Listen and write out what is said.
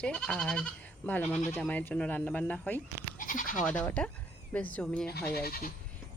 আর ভালো মন্দ জামাইয়ের জন্য রান্নাবান্না হয়, খাওয়া দাওয়াটা বেশ জমিয়ে হয় আর কি।